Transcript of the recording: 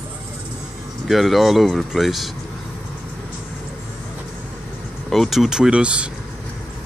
Got it all over the place. O2 tweeters.